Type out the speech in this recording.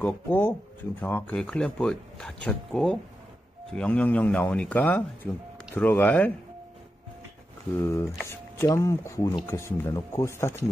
껐고 지금 정확하게 클램프 닫혔고 지금 000 나오니까 지금 들어갈 그 10.9 놓겠습니다. 놓고 스타트.